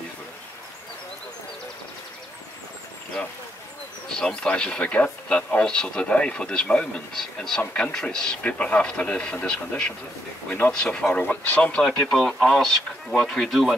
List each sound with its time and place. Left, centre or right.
4.1 s speech: centre
11.8 s speech: centre